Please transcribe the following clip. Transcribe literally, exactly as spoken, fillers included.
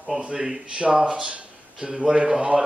Of the shafts to the whatever height.